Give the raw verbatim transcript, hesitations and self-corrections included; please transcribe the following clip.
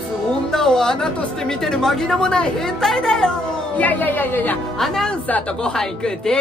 女を穴として見てる紛れもない変態だよ。いやいやいやいやいや、アナウンサーとご飯行くデ